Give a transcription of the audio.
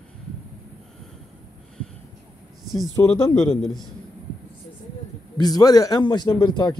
Siz sonradan mı öğrendiniz? Biz var ya en baştan beri takip.